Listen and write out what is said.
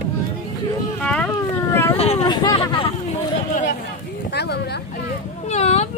Tahu aku dah. Ngapa?